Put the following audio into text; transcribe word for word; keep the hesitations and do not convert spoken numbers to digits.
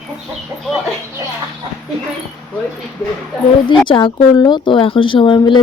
বৌদি চা করলো, তো এখন সবাই মিলে।